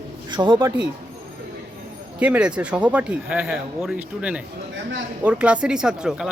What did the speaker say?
সহপাঠী কে মেরেছে? সহপাঠী? হ্যাঁ, ওর স্টুডেন্টে। ওর ক্লাসেরই ছাত্র।